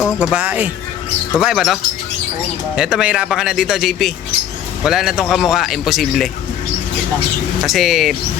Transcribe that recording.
Oh, babae. Babae ba to? Eto, mahirapan ka na dito, JP. Wala na tong kamukha, imposible. Kasi